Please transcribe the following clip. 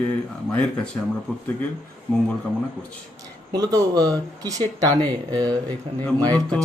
মায়ের কাছে আমরা প্রত্যেকের মঙ্গল কামনা করছি। মূলত কিসের টানে এখানে মায়ের মূলত? কাছে?